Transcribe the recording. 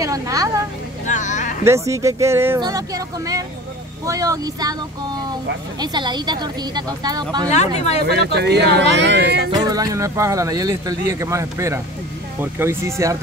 Quiero nada. Decí que queremos. Solo quiero comer pollo guisado con ensaladita, tortillita tostada, pan. Lástima, yo solo Este día, todo el año no es paja, la Nayeli está el día que más espera. Porque hoy sí se harta.